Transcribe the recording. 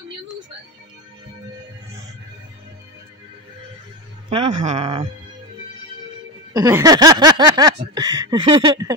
Ага.